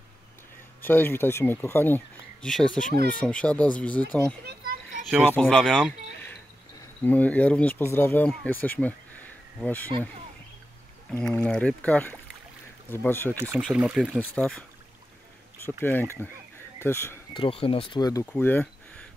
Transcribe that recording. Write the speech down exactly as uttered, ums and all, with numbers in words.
Cześć, witajcie moi kochani. Dzisiaj jesteśmy u sąsiada z wizytą. Siema, pozdrawiam. My, ja również pozdrawiam. Jesteśmy właśnie na rybkach. Zobaczcie, jaki sąsiad ma piękny staw. Przepiękny. Też trochę nas tu edukuje.